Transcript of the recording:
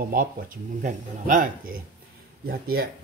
Muaj mob puas tsis muaj nkeeg no na. Ces yog tias.